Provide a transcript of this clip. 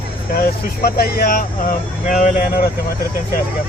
त्या सुषमाताई या मेळाव्याला येणार होते, मात्र त्यांचे हेलिकॉप्टर.